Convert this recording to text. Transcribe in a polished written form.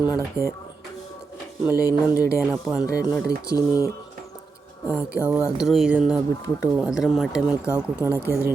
ಮಾಡೋಕ್ಕೆ. ಆಮೇಲೆ ಇನ್ನೊಂದು ವಿಡಿಯೋ ಏನಪ್ಪ ಅಂದರೆ, ನೋಡಿರಿ, ಚೀನಿ ಅವು ಅದ್ರ ಇದನ್ನು ಬಿಟ್ಬಿಟ್ಟು ಅದ್ರ ಮೊಟ್ಟೆ ಮೇಲೆ ಕಾವು ಕುತ್ಕೊಳಕ್ಕೆ. ಅದ್ರ.